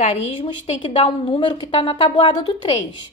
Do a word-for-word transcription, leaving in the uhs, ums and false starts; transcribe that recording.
Algarismos tem que dar um número que está na tabuada do três.